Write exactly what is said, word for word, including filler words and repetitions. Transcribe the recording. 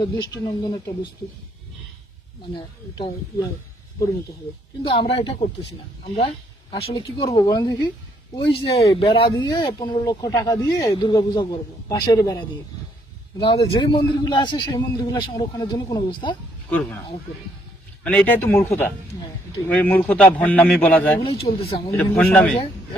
দৃষ্টিনন্দন একটা বস্তু, মানে এটা ইয়ে পরিণত হবে। কিন্তু আমরা এটা করতেছি না। আমরা আসলে কি করব বলেন দেখি? ওই যে বেড়া দিয়ে পনেরো লক্ষ টাকা দিয়ে দুর্গাপূজা করবো, বাঁশের বেড়া দিয়ে। কিন্তু আমাদের যে মন্দিরগুলো আছে সেই মন্দিরগুলো সংরক্ষণের জন্য কোনো ব্যবস্থা করবো না। আর করবো না। মানে এটাই তো মূর্খতা, হ্যাঁ, এটাই। ওই মূর্খতা ভণ্ডামি বলা যায়। এগুলোই চলতেছে আমাদের এটা ভণ্ডামি। হিন্দু সমাজে।